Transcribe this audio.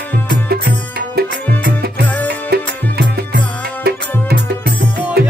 (no speech)